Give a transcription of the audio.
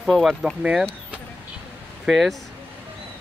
Voor wat nog meer? Vis.